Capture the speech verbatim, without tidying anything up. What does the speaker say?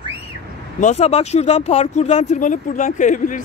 Masa bak, şuradan parkurdan tırmanıp buradan kayabilirsin.